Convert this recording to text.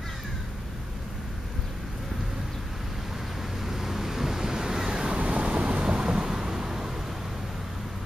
(no speech)